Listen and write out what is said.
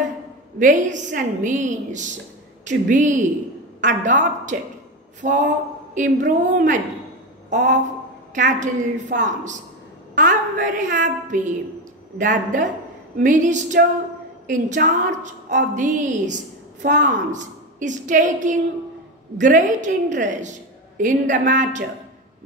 Ways and means to be adopted for improvement of cattle farms. I am very happy that the minister in charge of these farms is taking great interest in the matter.